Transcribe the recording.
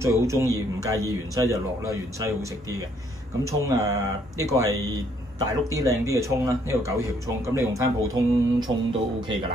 最好中意唔介意芫茜就落啦，芫茜好食啲嘅。咁葱啊，呢個係大碌啲靚啲嘅葱啦，呢個九條葱，咁你用翻普通葱都 OK 㗎啦。